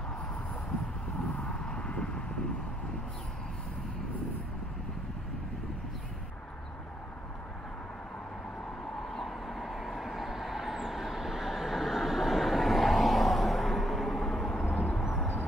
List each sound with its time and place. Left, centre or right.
1.4 s vehicle: left
9.0 s vehicle: centre
14.7 s vehicle: left
15.0 s vehicle: centre